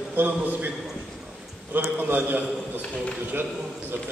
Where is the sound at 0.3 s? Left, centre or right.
Right.